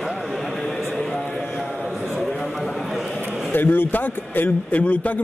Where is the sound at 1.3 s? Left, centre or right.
Centre.